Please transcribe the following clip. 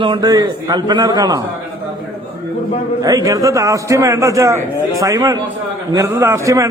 കൊണ്ട് കൽപ്പന ഇറക്കാണോ? ഇങ്ങനത്തെ ധാർഷ്ട്യം വേണ്ട സൈമൺ, ഇങ്ങനത്തെ ധാർഷ്ട്യം വേണ്ട.